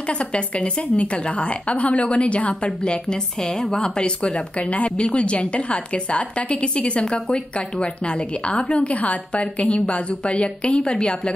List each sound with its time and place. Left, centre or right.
0.1 s speech: left